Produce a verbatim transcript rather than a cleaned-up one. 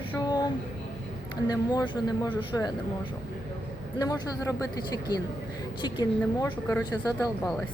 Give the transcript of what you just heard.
Що не можу, не можу, що я не можу? Не можу зробити check-in. Check-in не можу, коротше, задолбалась.